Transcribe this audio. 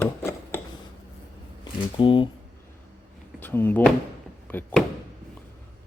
그리고 창봉, 백호.